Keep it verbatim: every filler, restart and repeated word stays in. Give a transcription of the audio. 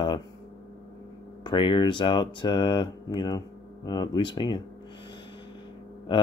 Prayers out to, you know, uh, Luis Pena.